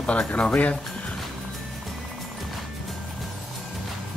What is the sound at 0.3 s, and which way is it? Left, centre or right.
Speech, left.